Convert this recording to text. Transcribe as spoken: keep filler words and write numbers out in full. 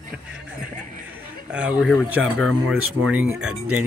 Uh, we're here with John Barrymore this morning at Denny.